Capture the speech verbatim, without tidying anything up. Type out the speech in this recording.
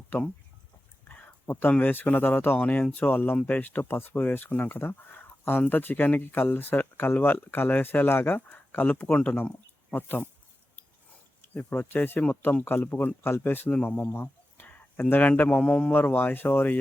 మొత్తం మొత్తం వేసుకున్న తర్వాత ఆనియన్స్, అల్లం పేస్ట్, పసుపు వేసుకున్నాం కదా, అదంతా చికెన్కి కలిసే కలవ కలిసేలాగా కలుపుకుంటున్నాము మొత్తం. ఇప్పుడు వచ్చేసి మొత్తం కలుపుకు కలిపేస్తుంది మా అమ్మమ్మ. ఎందుకంటే మా అమ్మమ్మ వాయిస్ ఓవర్.